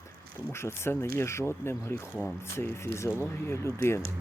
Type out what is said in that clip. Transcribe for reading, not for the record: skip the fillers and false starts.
Тому що це не є жодним гріхом, це є фізіологія людини.